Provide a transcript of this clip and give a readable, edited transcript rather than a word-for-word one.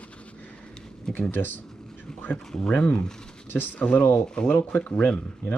You can just do a quick rim, just a little quick rim, you know?